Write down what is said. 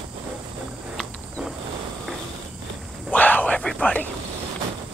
Wow, everybody.